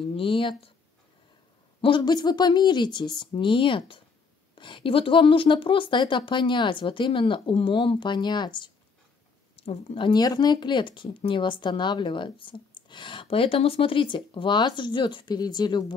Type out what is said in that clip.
Нет. Может быть, вы помиритесь? Нет. И вот вам нужно просто это понять, вот именно умом понять. А нервные клетки не восстанавливаются. Поэтому смотрите, вас ждет впереди любовь.